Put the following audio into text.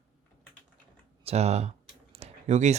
자, 여기서.